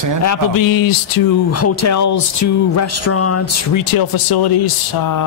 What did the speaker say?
Applebee's to hotels to restaurants, retail facilities.